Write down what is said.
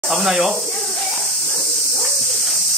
危ないよ。